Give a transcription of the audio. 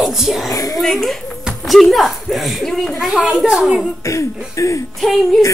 Like, Gina, you need to calm down. Tame yourself.